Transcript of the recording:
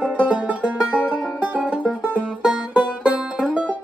(no speech)